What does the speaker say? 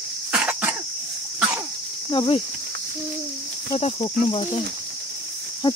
अब कता खोक्नु भयो त?